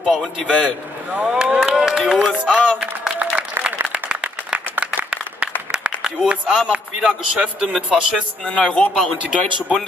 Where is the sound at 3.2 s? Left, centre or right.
Right.